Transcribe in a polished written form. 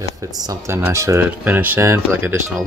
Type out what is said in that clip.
If it's something I should finish in for like additional